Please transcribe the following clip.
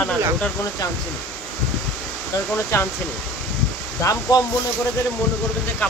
না, ওটার কোনো চান্সই নেই, ওটার কোনো চান্সই নেই। দাম কম মনে করে দিলে মনে করবেন যে।